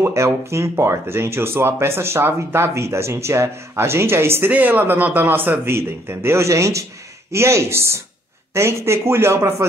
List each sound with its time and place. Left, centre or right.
0.0 s speech: right
4.5 s a man's voice: right